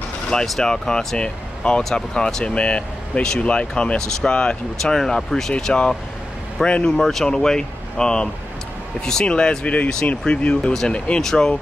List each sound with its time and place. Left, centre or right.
0.3 s speech: centre
7.0 s speech: centre
11.1 s speech: centre